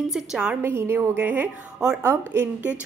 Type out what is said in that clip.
से 4 महीने हो गए हैं और अब इनके।